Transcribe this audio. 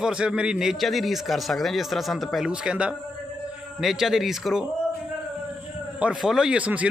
اور صرف میری نہچا دی ریس کر سکدے ہاں، جس طرح سنت پولس کہندا، نہچا دی ریس کرو اور فالو یسوع مسیح۔